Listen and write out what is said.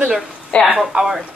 Similar for our.